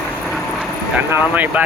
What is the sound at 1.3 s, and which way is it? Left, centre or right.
Speech, right.